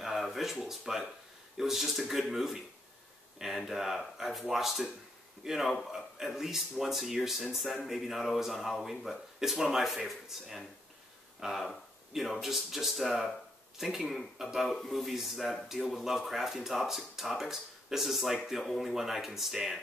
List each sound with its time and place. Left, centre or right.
0.0 s speech: centre